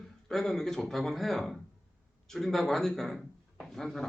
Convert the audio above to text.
빼놓는 게 좋다곤 해요. 줄인다고 하니까 난 잘.